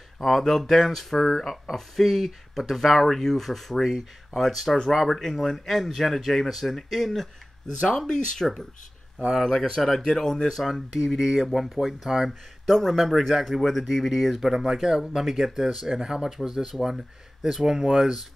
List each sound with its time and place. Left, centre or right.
0.2 s speech: centre
8.4 s speech: centre
10.6 s speech: centre